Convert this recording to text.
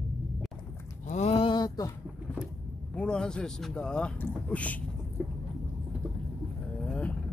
아따, 문어 한수했습니다. 으씨. 예.